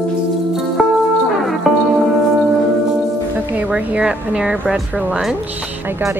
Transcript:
Okay, we're here at Panera Bread for lunch. I got